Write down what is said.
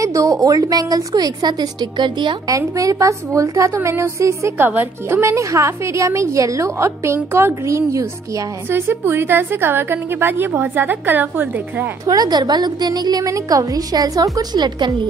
दो old bangles को एक साथ स्टिक कर दिया एंड मेरे पास वूल था तो मैंने उसे इससे कवर किया। तो मैंने हाफ एरिया में येलो और पिंक और ग्रीन यूज किया है। तो इसे पूरी तरह से कवर करने के बाद ये बहुत ज्यादा कलरफुल दिख रहा है। थोड़ा गरबा लुक देने के लिए मैंने कवरी शेल्स और कुछ लटकन लिए।